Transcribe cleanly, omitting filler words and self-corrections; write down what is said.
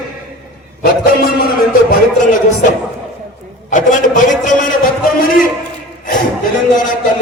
బతుకమ్మను మనం ఎంతో పవిత్రంగా చూస్తాం. అటువంటి పవిత్రమైన బతుకమ్మని తెలంగాణ తల్లి.